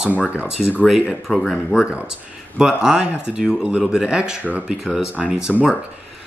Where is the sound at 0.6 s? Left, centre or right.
Centre.